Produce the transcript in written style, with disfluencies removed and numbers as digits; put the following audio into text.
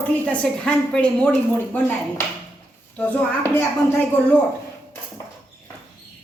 રોટલી તો સેઠ હાંજ પડે મોડી મોડી બનાવી. તો જો આપણે આ બંધાઈ ગયો લોટ.